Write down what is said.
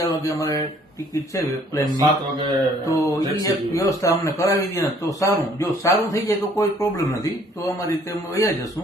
વાગે અમારે ટિકિટ છે પ્લેનની. 7 વાગે. તો એ એક વ્યવસ્થા અમને કરાવી દે ને તો સારું. જો સારું થઈ જાય તો કોઈ પ્રોબ્લેમ નથી, તો અમારી રીતે અમે વયા જશું.